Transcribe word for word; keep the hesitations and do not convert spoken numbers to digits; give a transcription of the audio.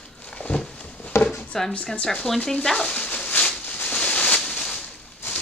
So I'm just gonna start pulling things out.